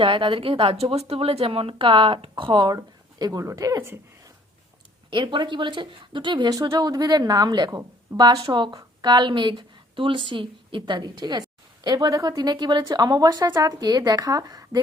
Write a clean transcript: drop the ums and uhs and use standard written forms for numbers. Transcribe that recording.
যায় তাদেরকে দাহ্য বস্তু বলে, যেমন কাঠ, খড় এগুলো, ঠিক আছে। এরপরে কি বলেছে, দুটি ভেষজ উদ্ভিদের নাম লেখো, বাসক, কালমেঘ, তুলসী ইত্যাদি, ঠিক আছে। এরপর দেখো তিনে কি বলেছে, অমাবস্যায় চাঁদকে দেখা।